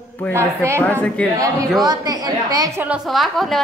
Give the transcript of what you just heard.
Pues lo que pasa es que el bigote, el pecho, los sobacos le